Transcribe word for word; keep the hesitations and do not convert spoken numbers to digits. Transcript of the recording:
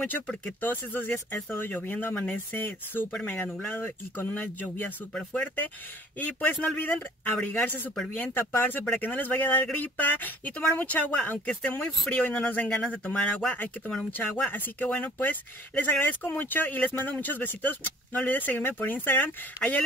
Mucho porque todos estos días ha estado lloviendo, amanece súper mega nublado y con una lluvia súper fuerte. Y pues no olviden abrigarse súper bien, taparse para que no les vaya a dar gripa y tomar mucha agua, aunque esté muy frío y no nos den ganas de tomar agua, hay que tomar mucha agua. Así que bueno, pues les agradezco mucho y les mando muchos besitos. No olviden seguirme por Instagram. Allá.